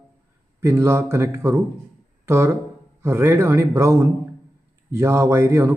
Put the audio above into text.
पिनला connect करू. तर red आणि ब्राऊन या वायरी.